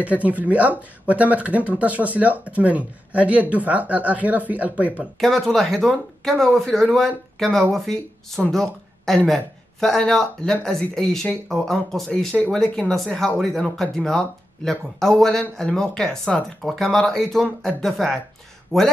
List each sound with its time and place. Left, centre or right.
0.0 s speech: right
5.2 s speech: centre